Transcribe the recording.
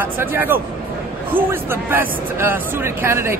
Santiago, who is the best suited candidate?